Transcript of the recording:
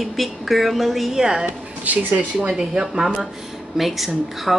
Big girl Maleah. She said she wanted to help mama make some